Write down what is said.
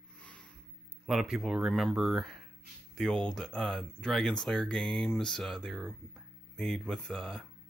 A lot of people remember the old Dragonslayer games. They were made with